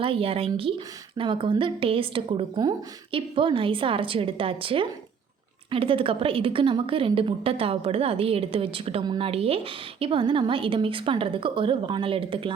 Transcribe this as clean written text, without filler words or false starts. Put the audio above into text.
இறங்கி நமக்கு வந்து டேஸ்ட்டு கொடுக்கும். இப்போது நைஸாக அரைச்சி எடுத்தாச்சு. எடுத்ததுக்கப்புறம் இதுக்கு நமக்கு 2 முட்டை தேவைப்படுது, அதையும் எடுத்து வச்சுக்கிட்டோம் முன்னாடியே. இப்போ வந்து நம்ம இதை மிக்ஸ் பண்ணுறதுக்கு ஒரு வாணல் எடுத்துக்கலாம்.